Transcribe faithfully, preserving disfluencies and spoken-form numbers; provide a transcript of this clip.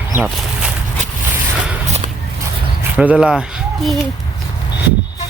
রোদেলা। কি?